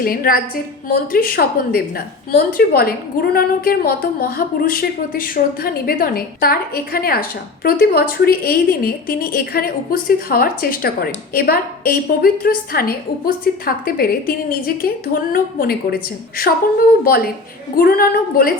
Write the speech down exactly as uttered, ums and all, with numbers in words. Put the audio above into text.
রাজ্যের মন্ত্রী স্বপন দেবনাথ। মন্ত্রী বলেন, গুরু নানকের মতো মহাপুরুষের প্রতি শ্রদ্ধা নিবেদনে তার এখানে আসা। প্রতি বছরই এই দিনে তিনি এখানে উপস্থিত হওয়ার চেষ্টা করেন। এবার এই পবিত্র স্থানে উপস্থিত থাকতে পেরে তিনি নিজেকে ধন্য মনে করেছেন। স্বপনবাবু বলেন, গুরু নানক বলে।